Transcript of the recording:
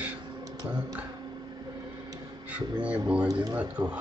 Так, чтобы не было одинаковых.